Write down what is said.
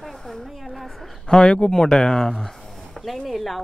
हा, हे खूप मोठं आहे. हां. नाही.